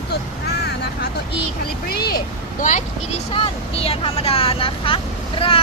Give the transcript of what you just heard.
2.5 นะคะ ตัว E Calibri Black Edition เกียร์ธรรมดานะคะรา